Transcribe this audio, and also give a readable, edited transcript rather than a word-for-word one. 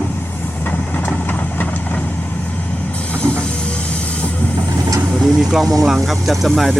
ตัวนี้มีกล้องมองหลังครับจัดจำหน่าย